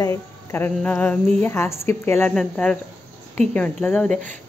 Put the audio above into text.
आहे, कारण मी हा स्किप केल्यानंतर ठीक आहे म्हटलं जाऊ दे.